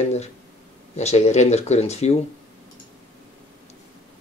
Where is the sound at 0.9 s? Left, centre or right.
Left.